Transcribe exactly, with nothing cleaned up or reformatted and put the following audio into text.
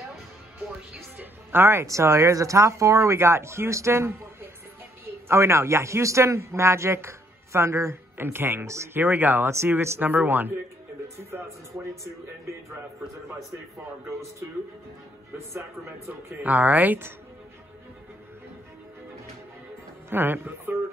Or Houston. All right, so here's the top four. We got Houston. Oh, wait, no. Yeah, Houston, Magic, Thunder, and Kings. Here we go. Let's see who gets number one. Pick in the two thousand twenty-two N B A Draft presented by State Farm goes to the Sacramento Kings. All right. All right. The third